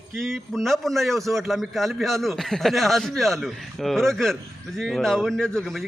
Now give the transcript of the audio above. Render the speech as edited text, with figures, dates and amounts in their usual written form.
की पुन्हा पुन्हा यावंसं वाटलं. आम्ही काल बी आलो आणि आज बी आलो. खरोखर म्हणजे लावण्य जोग म्हणजे.